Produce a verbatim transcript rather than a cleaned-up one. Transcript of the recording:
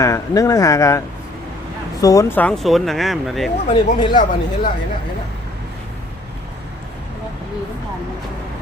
หนึ่งหนึ่งห้ากับ ศูนย์สองศูนย์นะงามนะเด็ก โอ้ยบันนี้ผมเห็นแล้วบันนี้เห็นแล้วเห็นแล้วเห็นแล้ว ลอตเตอรี่มันผ่านมา